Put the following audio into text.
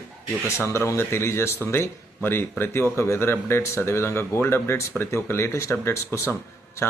ఈ యొక్క సందర్భంగా తెలియజేస్తుంది. మరి ప్రతి ఒక్క వెదర్ అప్డేట్స్, అదేవిధంగా గోల్డ్ అప్డేట్స్, ప్రతి ఒక్క లేటెస్ట్ అప్డేట్స్ కోసం.